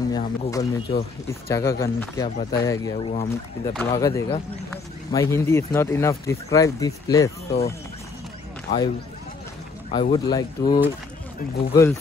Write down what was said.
में हम गूगल में जो इस जगह का क्या बताया गया वो हम इधर लगा देगा। My Hindi is not enough to describe this place, so I would like to Google.